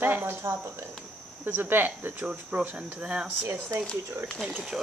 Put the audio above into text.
On top of it. There's a bat that George brought into the house. Yes, thank you, George. Thank you, George.